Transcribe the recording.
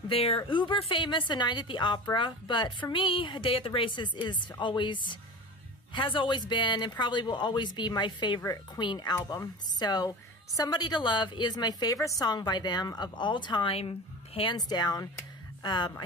They're uber famous, A Night at the Opera, but for me, A Day at the Races has always been, and probably will always be my favorite Queen album. So Somebody to Love is my favorite song by them of all time, hands down. I